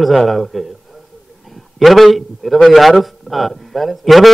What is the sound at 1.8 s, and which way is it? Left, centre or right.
A man's voice, centre.